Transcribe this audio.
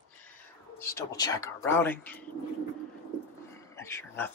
Just double check our routing. Make sure nothing.